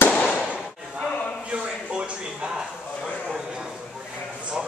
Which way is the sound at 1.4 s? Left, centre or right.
Right.